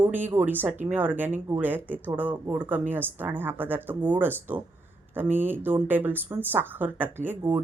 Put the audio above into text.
गोडीसाठी मी organic गूळ आहे, ते थोडं गोड कमी असतं आणि हा पदार्थ गोड असतो, तर मी 2 टेबलस्पून साखर टाकली आहे. गोडी.